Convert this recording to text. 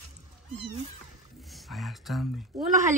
Allá están, ve. Uno salió.